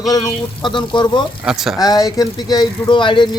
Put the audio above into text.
করেন উৎপাদন করব। আচ্ছা। এখান থেকে এই দুটো আইডিয়া।